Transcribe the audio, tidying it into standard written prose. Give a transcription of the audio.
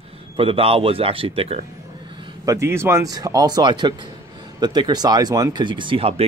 for the valve was actually thicker. But these ones also, I took the thicker size one because you can see how big.